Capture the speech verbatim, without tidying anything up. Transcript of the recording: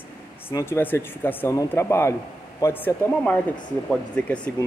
Se não tiver certificação, não trabalho. Pode ser até uma marca que você pode dizer que é segunda.